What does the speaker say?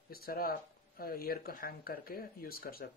इस तरह आप ईयर को हैंग करके यूज़ कर सकते।